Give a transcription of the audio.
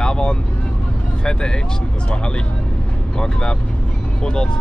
Da waren fette Action, das war herrlich. Waren knapp 100.